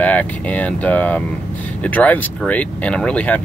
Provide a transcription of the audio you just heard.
Back, and it drives great, and I'm really happy.